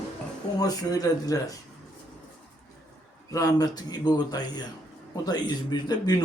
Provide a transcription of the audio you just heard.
Ona söylediler. Rahmetli İbo dayıya. O da İzmir'de bir.